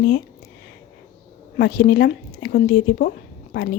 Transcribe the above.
নিয়ে মাখিয়ে নিলাম। এখন দিয়ে দিব পানি।